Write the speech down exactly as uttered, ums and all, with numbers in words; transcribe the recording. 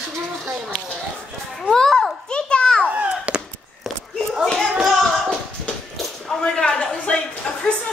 She didn't reply to my list. Whoa! Get down! You oh, damn dog! Oh my god, that was like a Christmas.